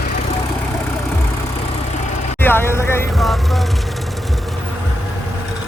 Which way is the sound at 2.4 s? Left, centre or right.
Centre.